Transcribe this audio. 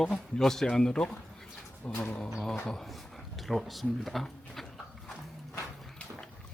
요새 안으로 들어왔습니다.